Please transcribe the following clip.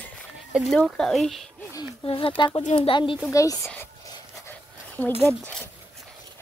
Adlo ka, uy. Nakakatakot yung daan dito, guys. Oh my God.